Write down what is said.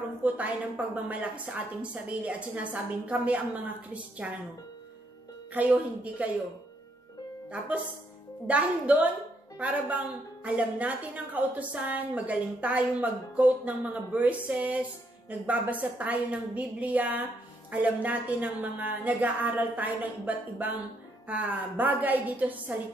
Po tayo ng pagmamalaki sa ating sarili at sinasabing kami ang mga Kristiyano. Kayo, hindi kayo. Tapos, dahil doon, para bang alam natin ang kautusan, magaling tayong mag-quote ng mga verses, nagbabasa tayo ng Biblia, alam natin ng mga, nag-aaral tayo ng iba't ibang bagay dito sa salita.